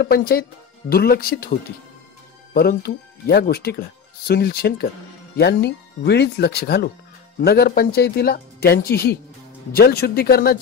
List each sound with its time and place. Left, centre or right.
0.0 s speech: left
2.5 s speech: left